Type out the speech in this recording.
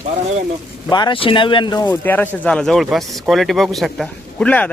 1299. 1299, 1300 झाला जवळपास. क्वालिटी बघू शकता. कुठला आहे आता?